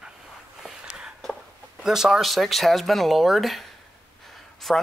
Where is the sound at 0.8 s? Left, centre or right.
Centre.